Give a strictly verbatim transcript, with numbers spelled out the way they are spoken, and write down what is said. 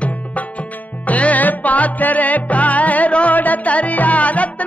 ए पाथरे का रोड दरिया रत्न।